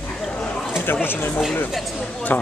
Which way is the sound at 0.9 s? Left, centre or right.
Left.